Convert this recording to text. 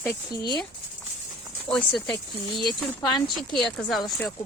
Такі. Ось отакі є тюльпанчики. Я казала, що я купила.